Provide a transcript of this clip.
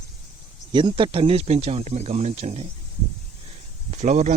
ఎంత టన్నేజ్ పెంచామంటే మీరు గమనించండి, ఫ్లవర్.